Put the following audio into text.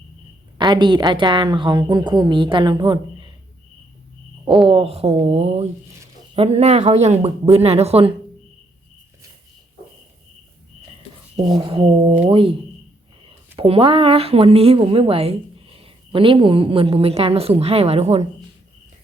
อดีตอาจารย์ของคุณครูหมีการลงโทษ โอ้โห แล้วหน้าเขายังบึกบึนนะทุกคน โอ้โห ผมว่านะวันนี้ผมไม่ไหว วันนี้ผมเหมือนผมเป็นการมาสุ่มให้ว่ะทุกคน